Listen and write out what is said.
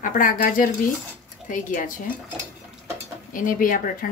આપણા ગાજર બી થઈ ગયા છે, એને બી આપણે.